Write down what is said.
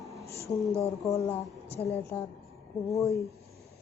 সুন্দর গলা ছেলেটার খুবই।